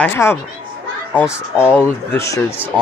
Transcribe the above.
I have almost all of the shirts